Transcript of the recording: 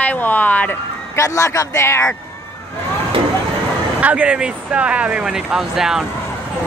Wad. Good luck up there. I'm gonna be so happy when it comes down.